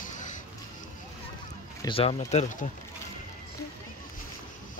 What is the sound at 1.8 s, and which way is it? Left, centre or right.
Speech, centre.